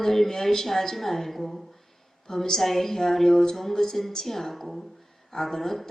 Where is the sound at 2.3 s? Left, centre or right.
Centre.